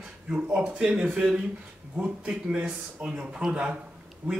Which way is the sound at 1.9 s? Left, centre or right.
Right.